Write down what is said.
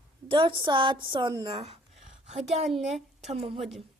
4 saat sonra. Hadi anne. Tamam hadi.